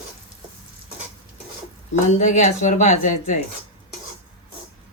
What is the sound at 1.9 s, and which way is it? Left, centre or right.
Speech, left.